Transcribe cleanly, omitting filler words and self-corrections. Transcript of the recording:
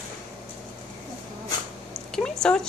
Come here, Soch.